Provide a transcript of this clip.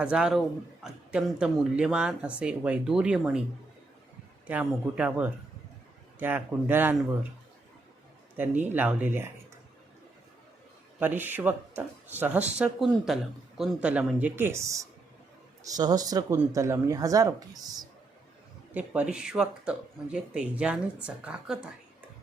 हजारो अत्यंत मूल्यवान असे वैदूर्यमणी त्या मुकुटावर, त्या कुंडलांवर त्यांनी लावलेले आहेत. परिष्वक्त सहस्रकुंतल, कुंतल म्हणजे केस, सहस्रकुंतल म्हणजे हजारो केस. ते परिष्वक्त म्हणजे तेजाने चकाकत आहेत.